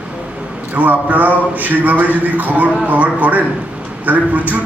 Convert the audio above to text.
এবং আপনারাও সেইভাবে যদি খবর কভার করেন তাহলে প্রচুর।